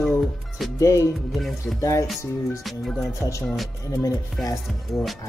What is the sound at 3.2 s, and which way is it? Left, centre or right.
Speech, left.